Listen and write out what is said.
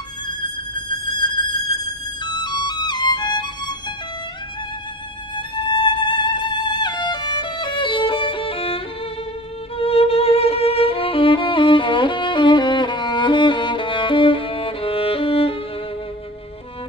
(no speech)